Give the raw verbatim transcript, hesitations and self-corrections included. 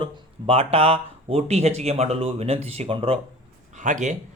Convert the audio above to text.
Bata, OT ಹೆಚ್ಚಿಗೆ ಮಾಡಲು ವಿನಂತಿಸಿಕೊಂಡರು. ಹಾಗೆ.